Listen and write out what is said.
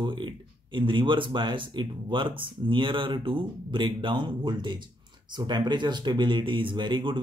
So it in reverse bias, it works nearer to breakdown voltage. So temperature stability is very good.